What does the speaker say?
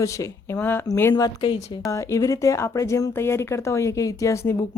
છે એમાં મેઇન વાત કઈ છે. એવી રીતે આપણે જેમ તૈયારી કરતા હોઈએ કે ઇતિહાસની બુક.